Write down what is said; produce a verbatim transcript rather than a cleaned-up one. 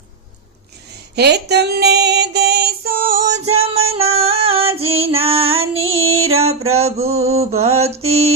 હે તમને દઈશું જમનાજીના નીર, પ્રભુ ભક્તિ.